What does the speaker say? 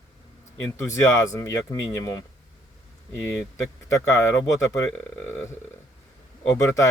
Ентузіазм, як мінімум. І така робота обертає.